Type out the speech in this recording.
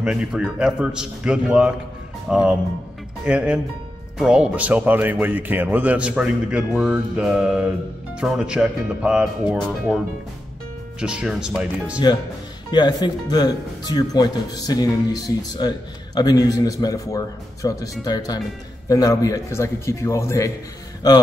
Commend you for your efforts. Good luck. And for all of us, help out any way you can, whether that's spreading the good word, throwing a check in the pot, or just sharing some ideas. Yeah, I think to your point of sitting in these seats, I've been using this metaphor throughout this entire time, and then that'll be it, because I could keep you all day.